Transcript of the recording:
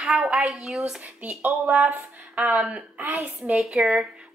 How I use the Olaf ice maker.